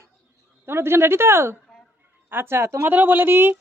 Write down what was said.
তোমরা দুজন রেডি তো? আচ্ছা, তোমাদেরও বলে দিই।